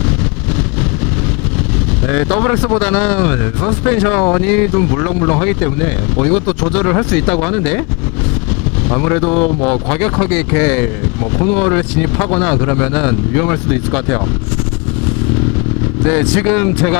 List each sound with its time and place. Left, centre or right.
2.0 s speech: left
8.9 s speech: left
16.0 s speech: centre